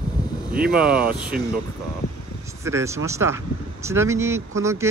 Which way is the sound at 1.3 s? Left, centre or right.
Right.